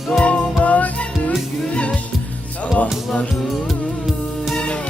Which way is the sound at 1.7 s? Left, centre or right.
Left.